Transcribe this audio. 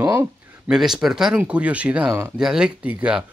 ¿No? Me despertaron curiosidad, dialéctica.